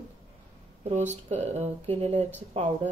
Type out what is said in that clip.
Roast केलेलं याचं powder.